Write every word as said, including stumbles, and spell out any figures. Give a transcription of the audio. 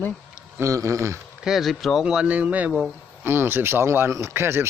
อืมอืมอืม แค่สิบสองวันเองแม่บอก อืมสิบสองวันแค่สิบ